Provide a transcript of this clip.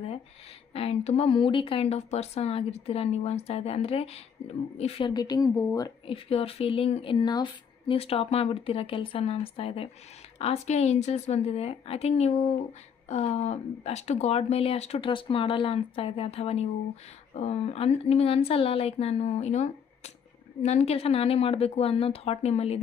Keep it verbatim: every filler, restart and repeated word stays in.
And ತುಂಬ ಮೂಡಿ kind of person ಆಗಿರ್ತೀರ ನೀವು ಅನಿಸ್ತಾ ಇದೆ. ಅಂದರೆ if you are getting bore, if you are feeling enough, ನೀವು ಸ್ಟಾಪ್ ಮಾಡಿಬಿಡ್ತೀರಾ ಕೆಲಸನ ಅನಿಸ್ತಾ ಇದೆ. Ask your angels ಬಂದಿದೆ. I think ನೀವು ಅಷ್ಟು ಗಾಡ್ ಮೇಲೆ ಅಷ್ಟು ಟ್ರಸ್ಟ್ ಮಾಡಲ್ಲ ಅನಿಸ್ತಾ ಇದೆ. ಅಥವಾ ನೀವು ಅನ್ ನಿಮಗೆ ಅನಿಸಲ್ಲ, ಲೈಕ್ ನಾನು ಏನೋ ನನ್ನ ಕೆಲಸ ನಾನೇ ಮಾಡಬೇಕು ಅನ್ನೋ ಥಾಟ್ ನಿಮ್ಮಲ್ಲಿದೆ.